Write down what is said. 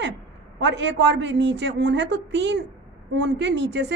और एक और भी नीचे ऊन है, तो 3 ऊन के नीचे से।